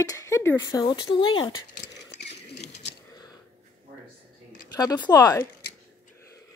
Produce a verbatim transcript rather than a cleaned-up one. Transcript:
Tenderfell to the layout. Time to fly.